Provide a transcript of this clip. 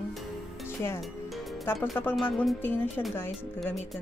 shell. Tapos kapag magunting na siya guys, gagamitin